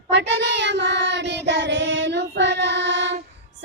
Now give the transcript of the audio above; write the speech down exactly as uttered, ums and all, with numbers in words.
ಪಠನೆಯ ಮಾಡಿದರೇನು ಫಲ?